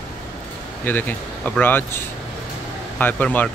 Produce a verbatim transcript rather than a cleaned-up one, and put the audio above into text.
ये देखें Abraj hyper market.